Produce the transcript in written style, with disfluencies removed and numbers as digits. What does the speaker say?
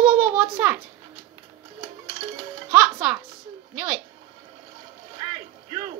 Whoa, whoa, what's that? Hot sauce. Knew it. Hey, you!